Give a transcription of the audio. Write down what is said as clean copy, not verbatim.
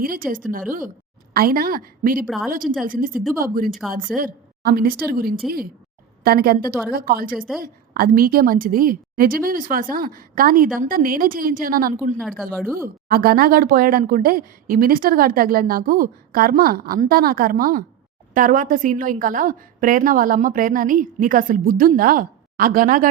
మీరే చేస్తున్నారు. అయినా మీరు ఇప్పుడు ఆలోచించాల్సింది సిద్ధుబాబు గురించి కాదు సార్, ఆ మినిస్టర్ గురించి. తనకి ఎంత త్వరగా కాల్ చేస్తే అది మీకే మంచిది. నిజమే విశ్వాసం, కానీ ఇదంతా నేనే చేయించానని అనుకుంటున్నాడు కదా వాడు. ఆ గనాగాడు పోయాడు అనుకుంటే ఈ మినిస్టర్ గాడు తగిలాడు నాకు. కర్మ, అంతా నా కర్మ. తర్వాత సీన్లో ఇంకలా ప్రేరణ వాళ్ళమ్మ ప్రేరణని, నీకు అసలు బుద్ధుందా? ఆ గనాగాడు.